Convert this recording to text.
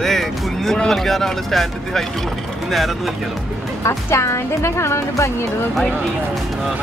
കുഞ്ഞു വലിക്കാൻ ആള് സ്റ്റാൻഡിൽ ഹൈറ്റ് കൂട്ടി, ഇനി നേരെ ഒന്ന് വലിക്കാലോ. ആ സ്റ്റാൻഡിനെ കാണാൻ ഒരു ഭംഗിയുണ്ട്.